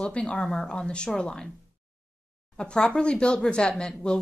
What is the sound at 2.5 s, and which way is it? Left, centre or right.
Speech, centre.